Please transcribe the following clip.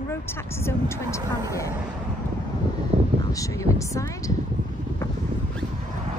Road tax is only £20 a year. I'll show you inside.